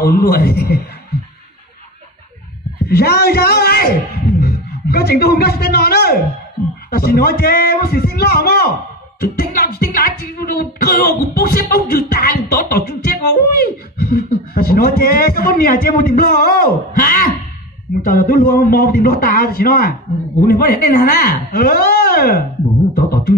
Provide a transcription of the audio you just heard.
Ua luaj li. Zab, Zab, koj tseem tuaj hu nkauj tsis tau no na. Tam sim no ces muaj xwm txheej loj mog. Tseem loj tsis loj tsis, kuv paub siab paub ntsws tas li, tov tom tswv tsheb ko. Tam sim no ces koj poj niam ces mus tim Nplog. Ha? Mus tso cov tub hluas mos tim Nplog tas tam sim no. Kuv niag poj niam nej na. Tov tom tswv.